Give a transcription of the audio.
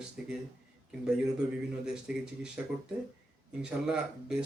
থেকে কিংবা ইউরোপের বিভিন্ন দেশ থেকে চিকিৎসা করতে। ইনশাল্লাহ বেস্ট।